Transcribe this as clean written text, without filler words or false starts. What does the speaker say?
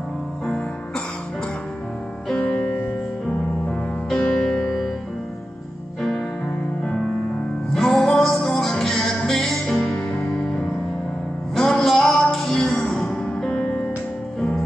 No one's gonna get me, not like you.